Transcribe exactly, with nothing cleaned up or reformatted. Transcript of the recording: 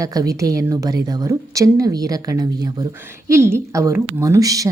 ಕವಿತೆಯನ್ನು ಬರೆದವರು ಚೆನ್ನವೀರ ಕಣವಿಯವರು. ಇಲ್ಲಿ ಅವರು ಮನುಷ್ಯ.